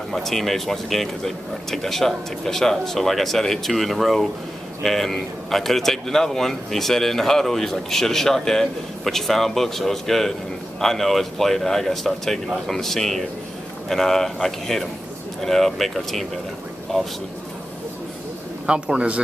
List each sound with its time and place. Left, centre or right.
0.1 s speech: centre
18.7 s a man's voice: centre